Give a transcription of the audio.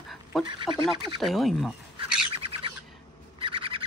危なかったよ、今。